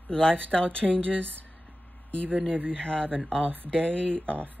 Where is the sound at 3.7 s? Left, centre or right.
Left.